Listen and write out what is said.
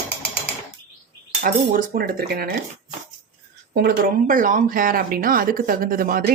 அதுவும் ஒரு ஸ்பூன் எடுத்திருக்கேன் நான். உங்களுக்கு ரொம்ப லாங் ஹேர் அப்படின்னா அதுக்கு தகுந்தது மாதிரி.